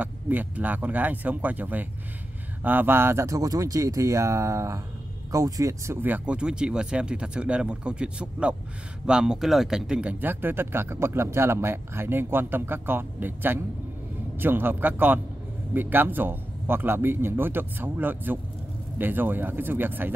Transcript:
Đặc biệt là con gái anh sớm quay trở về. Và dạ thưa cô chú anh chị thì câu chuyện sự việc cô chú anh chị vừa xem thì thật sự đây là một câu chuyện xúc động và một cái lời cảnh tỉnh cảnh giác tới tất cả các bậc làm cha làm mẹ, hãy nên quan tâm các con để tránh trường hợp các con bị cám dỗ hoặc là bị những đối tượng xấu lợi dụng để rồi cái sự việc xảy ra.